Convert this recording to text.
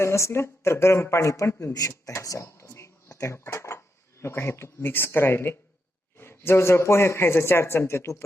नसलं तर गरम पाणी पण पिऊ शकता ह्याच्यावर तुम्ही. आता हो का हे तूप मिक्स करायले. जवळजवळ पोहे खायचं 4 चमचे तूप.